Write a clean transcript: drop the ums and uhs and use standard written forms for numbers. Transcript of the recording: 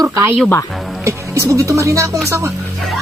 Kayo ba? Eh, isbog dito Marina akong asawa.